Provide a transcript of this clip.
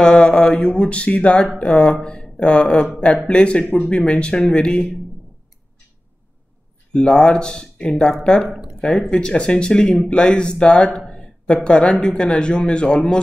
you would see that at place it would be mentioned very large inductor, right, which essentially implies that the current you can assume is almost